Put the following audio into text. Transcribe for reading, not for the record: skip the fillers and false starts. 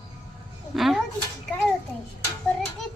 राहू दे की, काय होतंय परत.